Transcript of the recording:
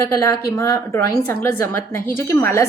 कला किंवा ड्रॉइंग चांगलं जमत नाही, जे की मला.